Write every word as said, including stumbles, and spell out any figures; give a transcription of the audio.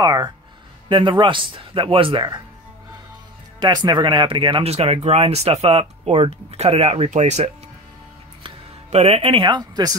Than the rust that was there. That's never gonna happen again. I'm just gonna grind the stuff up or cut it out and replace it. But anyhow, this is